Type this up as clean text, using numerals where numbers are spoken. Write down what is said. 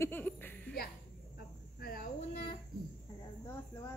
Ya. A la una, a las dos, le voy a